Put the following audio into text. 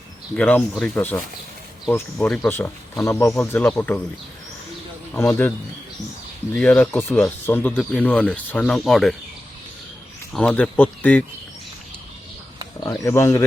গ্রাম Bharipasha, post Bharipasha, থানা বাউফল, জেলা পটুয়াখালী। আমাদের দিয়ারা কচুয়া চন্দ্রদ্বীপ ইউনিয়নের 6 নং ওয়ার্ডের আমাদের প্রত্যেক এবং।